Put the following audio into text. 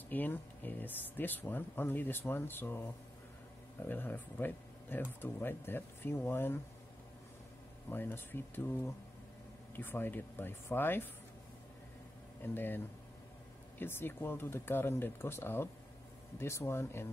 In is this one, only this one, so I will have to write that V1 minus V2 divided by 5, and then it's equal to the current that goes out, this one and.